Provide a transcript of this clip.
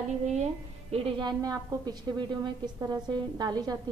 डाली हुई है। ये डिज़ाइन मैं आपको पिछले वीडियो में किस तरह से डाली जाती।